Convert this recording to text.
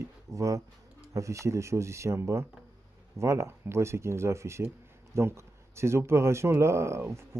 Va afficher les choses ici en bas. Voilà, vous voyez ce qui nous a affiché. Donc, ces opérations-là, vous pouvez